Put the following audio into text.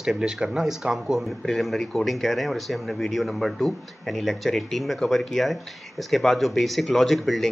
Establish करना, इस काम को हम प्रिलिमिनरी कोडिंग कह रहे हैं और इसे हमने वीडियो नंबर 2 यानी लेक्चर 18 में कवर किया है। इसके बाद जो basic logic building.